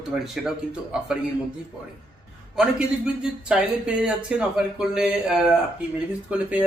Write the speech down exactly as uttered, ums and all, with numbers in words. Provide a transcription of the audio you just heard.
পারেন, সেটাও কিন্তু অফারিং এর মধ্যেই পড়ে। অনেকে দেখবেন যে চাইলে পেয়ে যাচ্ছেন, অফার করলে, আপনি ম্যানিফেস্ট করলে পেয়ে।